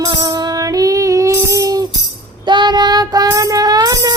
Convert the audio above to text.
મળી, તારા કાના.